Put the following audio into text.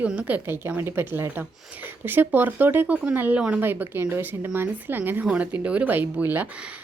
ഒന്നും കഴിക്കാൻ വേണ്ടി പറ്റില്ല കേട്ടോ. പക്ഷേ പുറത്തോട്ടേക്ക് നോക്കുമ്പോൾ നല്ല ഓണം വൈബൊക്കെ ഉണ്ട്. പക്ഷേ എന്റെ മനസ്സിൽ അങ്ങനെ ഓണത്തിന്റെ ഒരു വൈബും ഇല്ല.